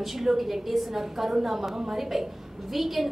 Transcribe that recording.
మనుషుల్లోకి నెట్టేసిన corona మహమ్మారిపై weekend.